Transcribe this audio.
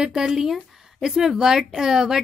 कर लिए हैं। इसमें